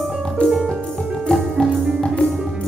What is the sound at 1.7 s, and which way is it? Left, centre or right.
Music, centre.